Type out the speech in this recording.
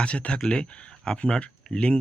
কাছে থাকলে আপনার লিঙ্গ।